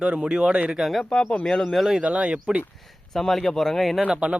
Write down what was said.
ஒரு முடிவோடு இருக்காங்க. பார்ப்போம் மேலும் மேலும் இதெல்லாம் எப்படி சமாளிக்க போகிறாங்க, என்னென்ன பண்ண.